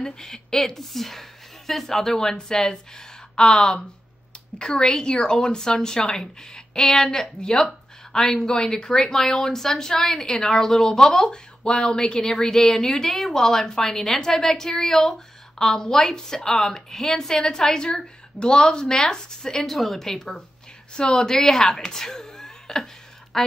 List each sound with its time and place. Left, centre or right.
0.0 s a woman's voice: centre
12.2 s a woman's voice: centre
19.6 s a woman's voice: centre; by 21.2 s left
21.2 s a woman's voice: centre